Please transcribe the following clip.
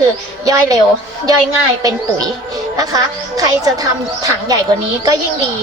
คือย่อยเร็ว ย่อยง่ายเป็นปุ๋ยนะคะ ใครจะทำถังใหญ่กว่านี้ก็ยิ่งดี